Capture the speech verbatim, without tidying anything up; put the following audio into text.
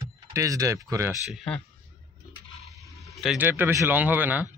Test drive করে আসি। হ্যাঁ, টেস্ট ড্রাইভটা বেশি লং হবে না।